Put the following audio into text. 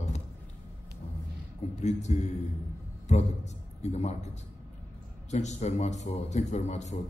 Complete product in the market. Thanks very much for. Thank you very much for.